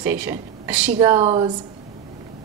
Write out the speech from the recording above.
She goes,